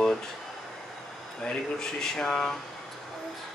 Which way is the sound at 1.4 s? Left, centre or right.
Centre.